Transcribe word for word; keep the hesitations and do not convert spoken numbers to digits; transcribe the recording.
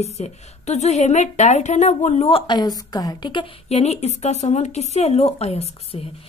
इससे। तो जो हेमेटाइट है ना वो लौह अयस्क का है, ठीक है, यानी इसका संबंध किससे है, लौह अयस्क से है।